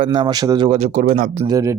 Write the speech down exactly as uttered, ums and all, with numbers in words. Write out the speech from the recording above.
না, আমার সাথে যোগাযোগ করবেন। আপনাদের।